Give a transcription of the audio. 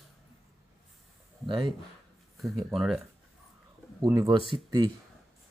Đấy, thương hiệu của nó đấy, University.